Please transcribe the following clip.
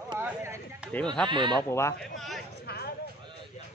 Điểm Đồng Tháp 11-13.